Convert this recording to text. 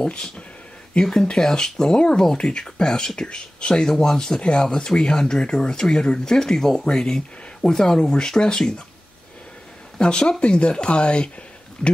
Volts, you can test the lower voltage capacitors, say the ones that have a 300 or a 350 volt rating, without overstressing them. Now, something that I do